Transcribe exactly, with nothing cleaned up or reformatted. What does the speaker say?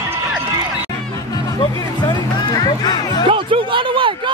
Go get him, Sonny. Go get him. Go, Juke, all the way. Go.